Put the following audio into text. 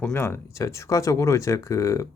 보면 이제 추가적으로 이제 그